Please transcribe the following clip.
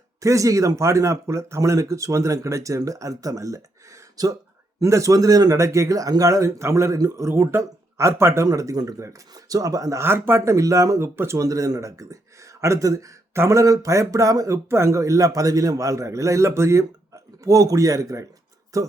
தேசிய கீதம் பாடினா போல தமிழனுக்கு சுதந்திரம் கிடைச்சது என்று அர்த்தம் அல்ல. ஸோ இந்த சுதந்திர தினம் நடக்கல அங்கால தமிழர் ஒரு கூட்டம் ஆர்ப்பாட்டம் நடத்தி கொண்டிருக்கிறார்கள். ஸோ அப்போ அந்த ஆர்ப்பாட்டம் இல்லாமல் எப்போ சுதந்திர தினம் நடக்குது? அடுத்தது, தமிழர்கள் பயப்படாமல் எப்போ அங்கே எல்லா பதவியிலும் வாழ்கிறார்கள், எல்லா பதவியும் போகக்கூடியா இருக்கிறாங்க. ஸோ.